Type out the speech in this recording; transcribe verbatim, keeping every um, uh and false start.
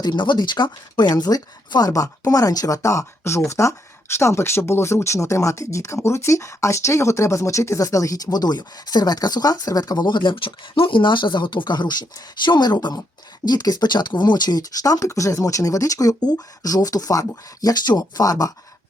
Потрібна водичка, пензлик, фарба помаранчева та жовта, штампик, щоб було зручно тримати діткам у руці, а ще його треба змочити заздалегідь водою. Серветка суха, серветка волога для ручок. Ну і наша заготовка груші. Що ми робимо? Дітки спочатку вмочують штампик, вже змочений водичкою, у жовту фарбу. Якщо фарба